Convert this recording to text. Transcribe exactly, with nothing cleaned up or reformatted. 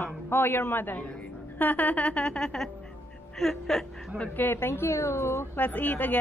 Oh, your mother. Okay, thank you. Let's eat again.